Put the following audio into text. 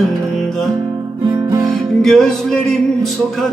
Gözlerim sokak.